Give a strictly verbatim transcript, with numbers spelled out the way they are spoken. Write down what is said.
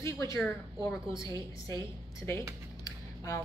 See what your oracles say today. Uh,